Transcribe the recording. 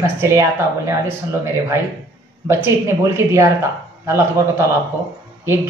चले आता बोलने वाले सुन लो मेरे भाई, बच्चे इतने बोल के दिया रहता अल्लाह तबारक व तआला आपको एक।